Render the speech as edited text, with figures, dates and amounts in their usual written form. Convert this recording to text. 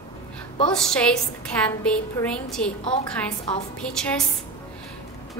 Both shapes can be printed all kinds of pictures.